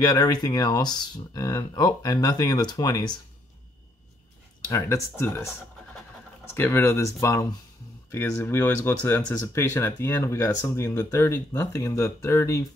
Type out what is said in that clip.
Got everything else, and oh, and nothing in the 20s. All right, let's do this. Let's get rid of this bottom, because if we always go to the anticipation at the end, we got something in the 30, nothing in the 30.